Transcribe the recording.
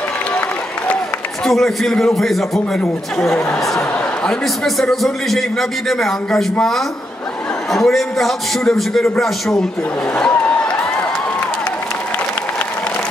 V tuhle chvíli byl úplně zapomenut. Ale my jsme se rozhodli, že jim nabídneme angažmá a budeme jim tahat všude, protože to je dobrá show, ty.